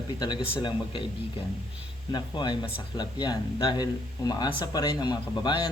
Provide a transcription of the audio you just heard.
Talaga silang magkaibigan. Naku, ay masaklap yan dahil umaasa pa rin ang mga kababayan.